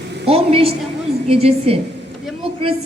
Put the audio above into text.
15 Temmuz gecesi demokrasi.